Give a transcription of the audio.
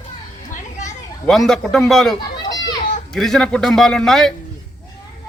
100 కుటుంబాలు గిరిజన కుటుంబాలు ఉన్నాయి.